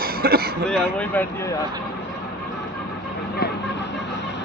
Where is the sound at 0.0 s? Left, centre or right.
Right.